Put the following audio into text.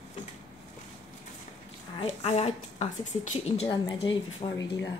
I 63 inches, I measured it before already lah.